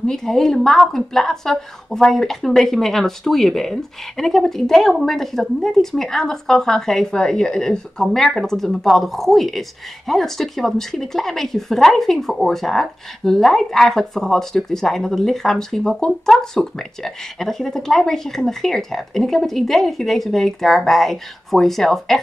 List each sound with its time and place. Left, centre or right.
0.0 s a woman's voice: centre